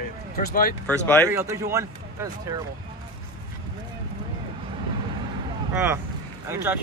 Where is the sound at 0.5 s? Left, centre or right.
Left.